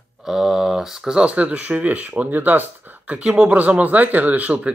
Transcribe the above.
Сказал следующую вещь. Он не даст... Каким образом он, знаете, решил